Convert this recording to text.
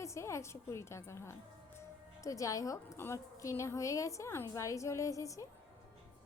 120 টাকার হার। তো যাই হোক, আমার কিনা হয়ে গেছে, আমি বাড়ি চলে এসেছি।